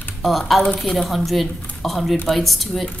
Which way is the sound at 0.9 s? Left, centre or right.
Centre.